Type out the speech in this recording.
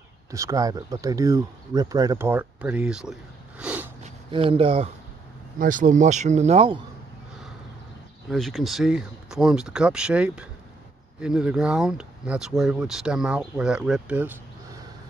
describe it, but they do rip right apart pretty easily. And nice little mushroom to know. As you can see, forms the cup shape into the ground. And that's where it would stem out, where that rip is.